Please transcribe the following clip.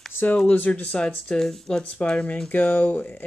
So Lizard decides to let Spider-Man go.